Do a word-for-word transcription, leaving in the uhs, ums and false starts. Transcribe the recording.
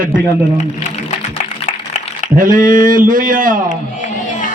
గట్టిగా అందరం హల్లెలూయా.